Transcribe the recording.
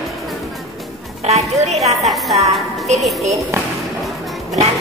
Prajurit raksasa Filistin.